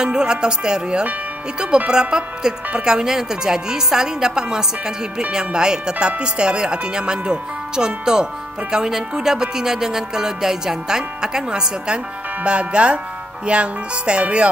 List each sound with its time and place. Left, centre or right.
0.0 s speech: centre